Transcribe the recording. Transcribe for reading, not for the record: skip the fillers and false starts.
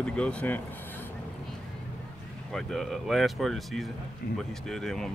To go since like the last part of the season, but he still didn't want me.